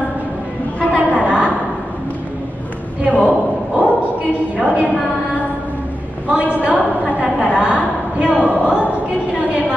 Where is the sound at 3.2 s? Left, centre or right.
Right.